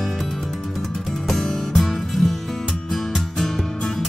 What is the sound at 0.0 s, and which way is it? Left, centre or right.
Music, centre.